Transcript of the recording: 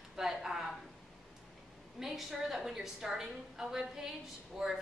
But make sure that when you're starting a web page, or if